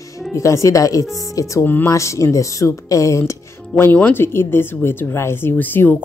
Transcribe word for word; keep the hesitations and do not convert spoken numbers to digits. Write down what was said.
You can see that it's it will mash in the soup, and when you want to eat this with rice, you will see.